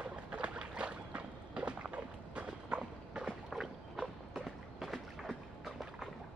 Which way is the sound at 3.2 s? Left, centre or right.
Centre.